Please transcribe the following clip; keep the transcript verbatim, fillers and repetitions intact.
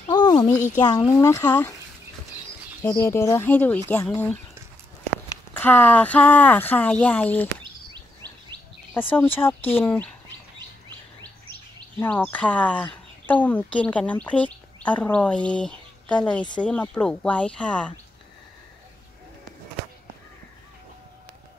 โอ้มีอีกอย่างหนึ่งนะคะ เดี๋ยวเดี๋ยวเดี๋ยวให้ดูอีกอย่างหนึ่ง ข่าค่ะข่าใหญ่ ป้าส้มชอบกิน หน่อข่าต้มกินกับน้ำพริกอร่อยก็เลยซื้อมาปลูกไว้ค่ะ